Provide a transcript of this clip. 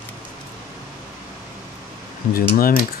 Динамик.